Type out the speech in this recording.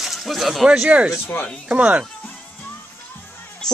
Where's the other one? Where's yours? Which one? Come on.